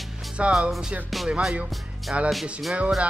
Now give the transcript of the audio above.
Sábado, ¿no es cierto?, de mayo, a las 19 horas.